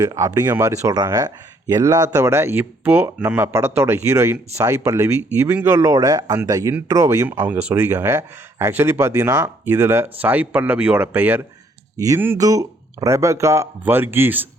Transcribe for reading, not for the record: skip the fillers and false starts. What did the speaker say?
அப்படிங்கிற மாதிரி சொல்கிறாங்க. எல்லாத்த விட இப்போது நம்ம படத்தோட ஹீரோயின் சாய் பல்லவி இவங்களோட அந்த இன்ட்ரோவையும் அவங்க சொல்லியிருக்காங்க. ஆக்சுவலி பார்த்தீங்கன்னா இதில் சாய் பல்லவியோட பெயர் இந்து ரெபகா வர்கீஸ்.